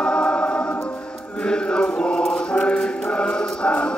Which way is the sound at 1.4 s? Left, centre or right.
Centre.